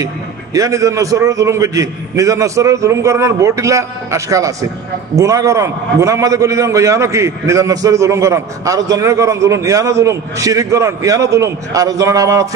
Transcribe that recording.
Yá nizor nofsóre zulum goijjé. Nizor nofsóre zulum gorónor bout dhilla ackal asé. Guná gorón, gunár mazé goli zon goi, yíano ki? Nizor nofsóre zulum gorón. Ar zonore gorón zulum, yíano zulum. Cirik gorón, yíano zulum. Ar zonor amanot.